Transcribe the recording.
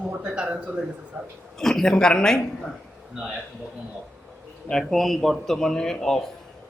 মুহূর্তে কারেন্ট চলে গেছে স্যার। এখন কারেন্ট নাই? না, এখন বর্তমানে অফ। এখন বর্তমানে অফ।